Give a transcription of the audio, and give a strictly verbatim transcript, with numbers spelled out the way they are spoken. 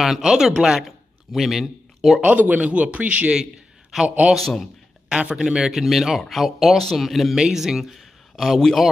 Other black women or other women who appreciate how awesome African American men are, how awesome and amazing uh, we are.